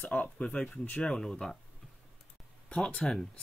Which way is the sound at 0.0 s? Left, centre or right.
Left.